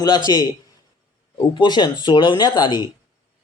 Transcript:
मुलाचे उपोषण सोडवण्यात आले.